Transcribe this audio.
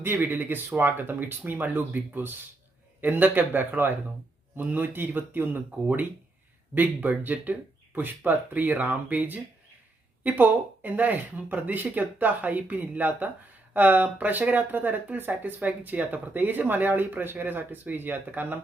പുതിയ വീഡിയോയിലേക്ക് സ്വാഗതം. It's me Mallu Bigg Boss. എന്തൊക്കെ ബഹളമായിരുന്നു! 321 കോടി, ബിഗ് ബഡ്ജറ്റ്, പുഷ്പ 3 റാംപേജ്. ഇപ്പോൾ എന്തായാലും പ്രതീക്ഷയ്ക്കൊത്ത ഹൈപ്പിനില്ലാത്ത, പ്രേക്ഷകരെ അത്ര തരത്തിൽ സാറ്റിസ്ഫൈ ചെയ്യാത്ത, പ്രത്യേകിച്ച് മലയാളി പ്രേക്ഷകരെ സാറ്റിസ്ഫൈ ചെയ്യാത്ത, കാരണം